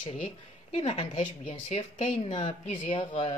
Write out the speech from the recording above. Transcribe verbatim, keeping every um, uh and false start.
تشريه، اللي ما عندهاش bien sûr كاين plusieurs.